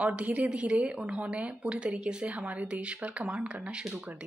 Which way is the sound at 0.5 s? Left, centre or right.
Centre.